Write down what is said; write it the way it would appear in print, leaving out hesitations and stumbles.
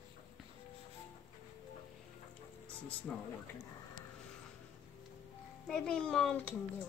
This is not working. Maybe Mom can do